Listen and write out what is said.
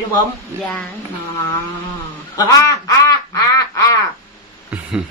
Bụng. Dạ.